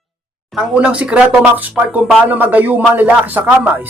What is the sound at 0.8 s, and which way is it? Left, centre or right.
Speech, centre.